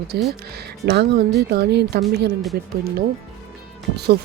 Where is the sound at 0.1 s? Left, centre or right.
Right.